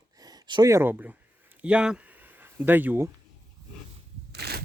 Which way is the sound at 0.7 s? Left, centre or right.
Right.